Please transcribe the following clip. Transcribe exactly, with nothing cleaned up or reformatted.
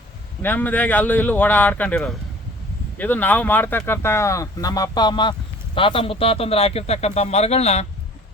ನೆಮ್ಮದಿಯಾಗಿ ಅಲ್ಲೂ ಇಲ್ಲೂ ಓಡಾಡ್ಕೊಂಡಿರೋದು. ಇದು ನಾವು ಮಾಡ್ತಕ್ಕಂಥ, ನಮ್ಮ ಅಪ್ಪ ಅಮ್ಮ ತಾತ ಮುತ್ತಾತಂದ್ರೆ ಹಾಕಿರ್ತಕ್ಕಂಥ ಮರಗಳನ್ನ.